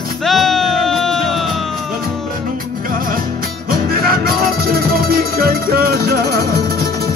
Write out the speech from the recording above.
No alumbra nunca, donde la noche cobija y calla.